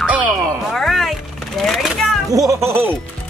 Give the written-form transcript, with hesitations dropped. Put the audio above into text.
Oh. All right, there you go. Whoa!